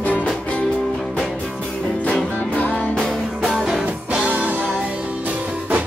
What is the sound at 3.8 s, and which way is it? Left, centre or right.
Music, right.